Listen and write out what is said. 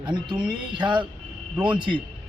आणि तुम्ही ह्या ड्रोनची.